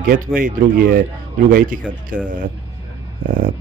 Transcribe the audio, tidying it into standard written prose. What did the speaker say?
Gateway, druga je Etihad.